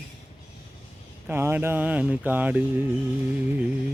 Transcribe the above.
കാടാണ് കാട്.